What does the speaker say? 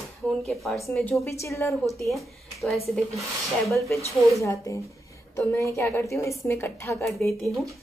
उनके पर्स में जो भी चिल्लर होती है तो ऐसे देखो टेबल पे छोड़ जाते हैं, तो मैं क्या करती हूँ इसमें इकट्ठा कर देती हूँ।